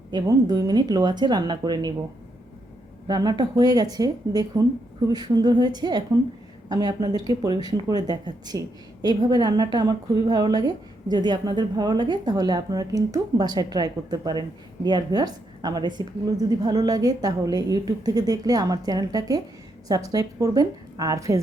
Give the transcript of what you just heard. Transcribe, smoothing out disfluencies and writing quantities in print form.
এবং 2 মিনিট লো আঁচে রান্না করে নিব। রান্নাটা হয়ে গেছে, দেখুন খুবই সুন্দর হয়েছে। এখন আমি আপনাদেরকে পরিবেশন করে দেখাচ্ছি। এইভাবে রান্নাটা আমার খুবই ভালো লাগে। যদি আপনাদের ভালো লাগে তাহলে আপনারা কিন্তু বাসায় ট্রাই করতে পারেন। ডিয়ার ভিউয়ার্স, আমার রেসিপিগুলো যদি ভালো লাগে তাহলে ইউটিউব থেকে দেখলে আমার চ্যানেলটাকে সাবস্ক্রাইব করবেন আর ফেসবুক।